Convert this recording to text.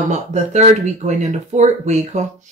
The third week going in the fourth week.